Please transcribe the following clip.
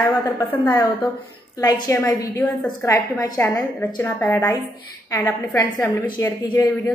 अगर पसंद आया हो तो like share my video and subscribe to my channel Rachana paradise and अपने फ्रेंड्स फैमिली में शेयर कीजिए मेरे वीडियो।